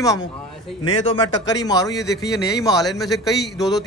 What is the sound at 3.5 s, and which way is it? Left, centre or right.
Speech, centre.